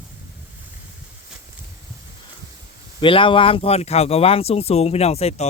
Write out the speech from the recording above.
เวลาวางพรข้าวก็วางสูงๆ พี่น้อง ใส่ตอ